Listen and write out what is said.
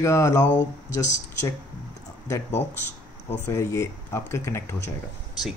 Allow, just check that box और फिर ये आपका कनेक्ट हो जाएगा। सी।